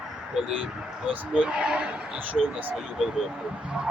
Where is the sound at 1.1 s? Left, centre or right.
Centre.